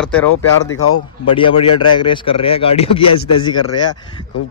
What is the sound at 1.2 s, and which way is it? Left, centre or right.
Speech, centre.